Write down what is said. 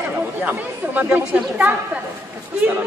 Lavoriamo come abbiamo sempre fatto. Questa è la